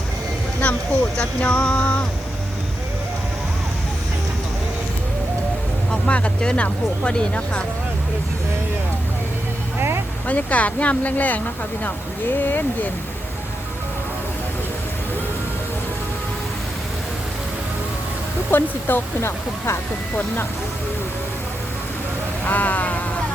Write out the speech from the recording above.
น้ำพุจ้ะพี่น้อง ออกมาก็เจอน้ำพุพอดีเนาะค่ะ บรรยากาศยามแลงๆ เนาะค่ะพี่น้อง เย็นเย็น คือฝนสิตกพี่น้อง ครึ้มฟ้าครึ้มฝนเนาะ